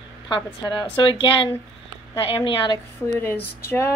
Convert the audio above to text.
Pop its head out. So again, that amniotic fluid is just